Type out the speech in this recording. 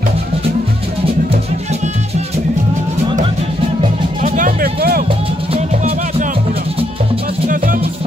Bagambeko ono bw'aba atambula.